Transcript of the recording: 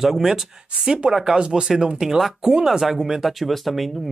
argumentos, se por acaso você não tem lacunas argumentativas também no